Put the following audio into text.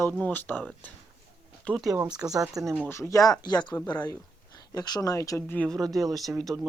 Одну оставити. Тут я вам сказати не можу. Я як вибираю? Якщо навіть от дві вродилося від одного.